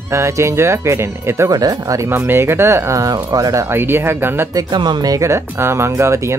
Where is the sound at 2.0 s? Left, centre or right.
Right.